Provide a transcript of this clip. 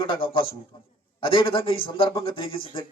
అవకాశం ఉంటుంది. అదేవిధంగా ఈ సందర్భంగా తెలియజేసేది.